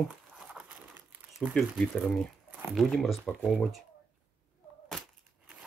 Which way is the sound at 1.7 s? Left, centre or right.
Centre.